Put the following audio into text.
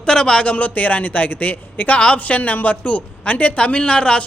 ఉత్తర భాగంలో తీరాన్ని తాకితే, ఇక ఆప్షన్ నెంబర్ 2 అంటే తమిళనాడు రాష్ట్రం.